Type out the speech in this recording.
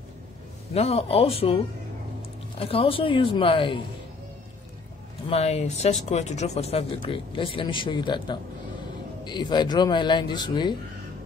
Now also, I can also use my set square to draw 45 degree. Let me show you that now. If I draw my line this way,